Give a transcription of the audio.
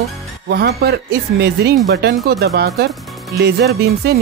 वहां पर इस मेजरिंग बटन को दबाकर लेज़र बीम से।